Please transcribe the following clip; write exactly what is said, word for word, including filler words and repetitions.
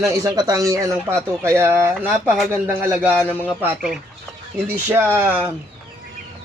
Ang isang katangian ng pato, kaya napakagandang alagaan ng mga pato. Hindi siya.